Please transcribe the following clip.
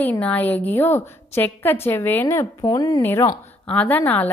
நாயகியோ செக்க செவேன்னு பொன் நிறம். அதனால.